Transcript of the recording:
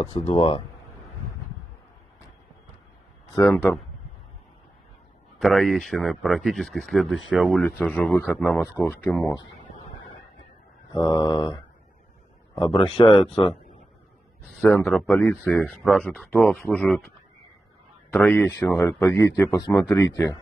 22. Центр Троещины, практически следующая улица, уже выход на Московский мост. Обращаются с центра полиции, спрашивают, кто обслуживает Троещину, говорит, подъедьте, посмотрите.